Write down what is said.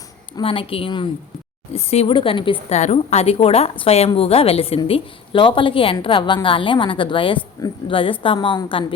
మనకి శివుడు కనిపిస్తారు. అది కూడా స్వయంభూగా వెలిసింది. లోపలికి ఎంటర్ అవ్వంగానే మనకు ధ్వజస్తంభం.